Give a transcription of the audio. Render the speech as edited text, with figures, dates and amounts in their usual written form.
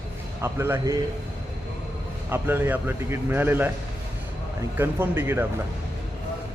आपल्याला हे आपलं तिकीट मिळालेलं आहे आणि कन्फर्म तिकीट आहे आपलं.